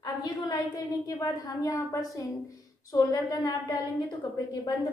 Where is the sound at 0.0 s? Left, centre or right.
Left.